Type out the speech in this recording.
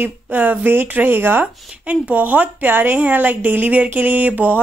Wait रहेगा and बहुत प्यारे हैं, like daily wear के लिए ये बहुत।